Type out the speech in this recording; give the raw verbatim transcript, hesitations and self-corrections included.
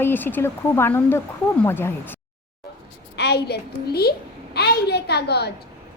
এসেছিলো, খুব আনন্দ, খুব মজা হয়েছে। এইলে তুলি, এইলে কাগজ।